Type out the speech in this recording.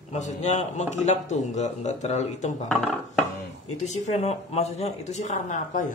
Maksudnya mengkilap tuh, nggak terlalu hitam banget. Itu sih maksudnya itu sih karena apa ya?